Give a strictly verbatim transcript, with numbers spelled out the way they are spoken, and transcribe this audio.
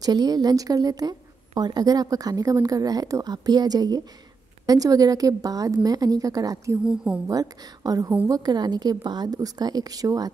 चलिए लंच कर लेते हैं, और अगर आपका खाने का मन कर रहा है तो आप भी आ जाइए। लंच वगैरह के बाद मैं अनी का कराती हूँ होमवर्क, और होमवर्क कराने के बाद उसका एक शो आता।